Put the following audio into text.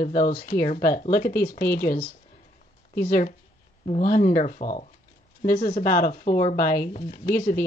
Those here, but look at these pages. These are wonderful. This is about a 4 by, these are the